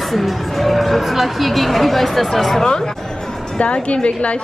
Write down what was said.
Und zwar hier gegenüber ist das Restaurant. Da gehen wir gleich.